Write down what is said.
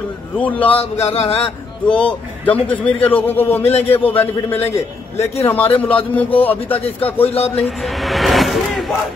Rule law वगैरह हैं तो जम्मू कश्मीर के लोगों को वो मिलेंगे, वो बेनिफिट मिलेंगे, लेकिन हमारे मुलाजिमों को अभी तक इसका कोई लाभ नहीं दिया।